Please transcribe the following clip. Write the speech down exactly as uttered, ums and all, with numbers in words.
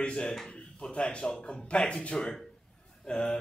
Is a potential competitor. Uh,